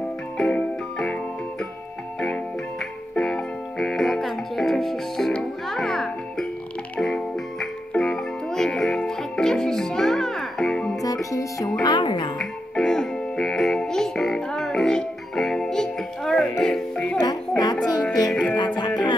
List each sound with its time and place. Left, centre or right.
0.4 s keyboard: centre
2.1 s music: centre
11.0 s music: left
11.8 s music: left
12.4 s music: centre
17.2 s music: left
18.3 s music: centre
18.8 s music: left